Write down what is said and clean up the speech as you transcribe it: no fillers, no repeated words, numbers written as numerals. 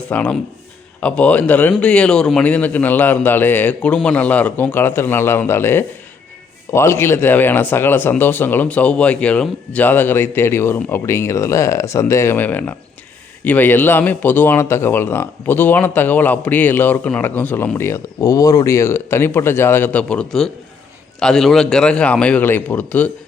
ஸ்தானம். அப்போது இந்த 2, 7 ஒரு மனிதனுக்கு நல்லா இருந்தாலே குடும்பம் நல்லா இருக்கும், களத்தில் நல்லா இருந்தாலே வாழ்க்கையில் தேவையான சகல சந்தோஷங்களும் சௌபாக்கியங்களும் ஜாதகரை தேடி வரும் அப்படிங்கிறதுல சந்தேகமே வேண்டாம். இவை எல்லாமே பொதுவான தகவல் தான். பொதுவான தகவல் அப்படியே எல்லோருக்கும் நடக்கும்னு சொல்ல முடியாது. ஒவ்வொருடைய தனிப்பட்ட ஜாதகத்தை பொறுத்து, அதில் உள்ள கிரக அமைவுகளை பொறுத்து.